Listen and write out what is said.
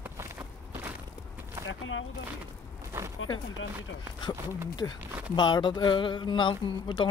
এখন আবুধাবি কতক্ষণ ট্রানজিট হবে? 12টা নাম তখন।